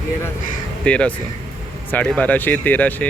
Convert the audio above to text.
1300, 1250, 1300.